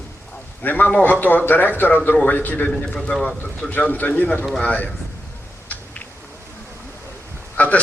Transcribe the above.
Нема мого того директора другого, який би мені подавав, тут же Антоніна допомагає. А те.